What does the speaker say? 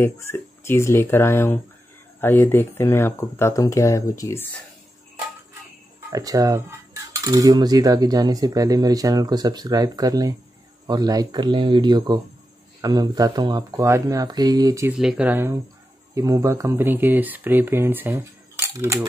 एक चीज़ लेकर आया हूँ। आइए देखते हैं, मैं आपको बताता हूँ क्या है वो चीज़। अच्छा, वीडियो मज़ीद आगे जाने से पहले मेरे चैनल को सब्सक्राइब कर लें और लाइक कर लें वीडियो को। अब मैं बताता हूँ आपको, आज मैं आपके लिए ये चीज़ लेकर आया हूँ। ये मोबा कंपनी के स्प्रे पेंट्स हैं। ये जो।